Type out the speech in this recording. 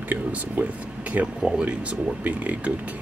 Goes with camp qualities or being a good